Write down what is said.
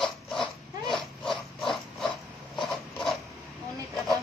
Ay. Ngunit trabaho.